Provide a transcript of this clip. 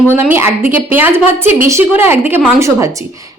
বোন আমি একদিকে পেঁয়াজ ভাজছি বেশি করে, একদিকে মাংস ভাজছি।